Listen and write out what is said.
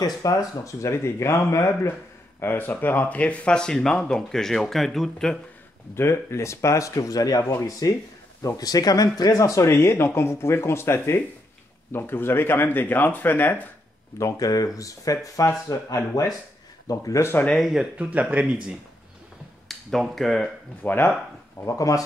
Espace, donc si vous avez des grands meubles, ça peut rentrer facilement. Donc, j'ai aucun doute de l'espace que vous allez avoir ici. Donc, c'est quand même très ensoleillé, donc comme vous pouvez le constater. Donc, vous avez quand même des grandes fenêtres. Donc, vous faites face à l'ouest. Donc, le soleil toute l'après-midi. Donc, voilà. On va commencer.